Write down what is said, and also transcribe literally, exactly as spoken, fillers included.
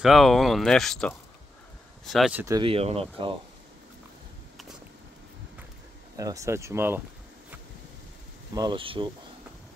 Kao ono nešto. Sad ćete vi ono kao. Evo sad ću malo, malo ću.